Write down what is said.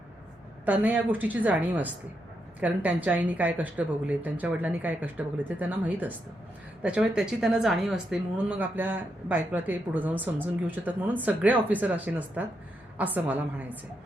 त्यांना या गोष्टीची जाणीव असते, कारण त्यांच्या आईने काय कष्ट भोगले, त्यांच्या वडिलांनी काय कष्ट भोगले ते त्यांना माहीत असतं. त्याच्यामुळे त्याची त्यांना जाणीव असते, म्हणून मग आपल्या बायकोला ते पुढे जाऊन समजून घेऊ शकतात. म्हणून सगळे ऑफिसर असे नसतात असं मला म्हणायचं आहे.